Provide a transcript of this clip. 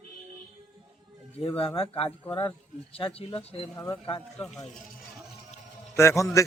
যেভাবে কাজ করার ইচ্ছা ছিল সেভাবে কাজ তো হয়নি। তো এখন।